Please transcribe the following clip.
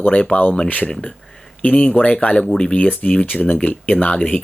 കുറേ പാവം മനുഷ്യരുണ്ട്. ഇനിയും കുറേ കാലം കൂടി VS ജീവിച്ചിരുന്നെങ്കിൽ എന്നാഗ്രഹിക്കും.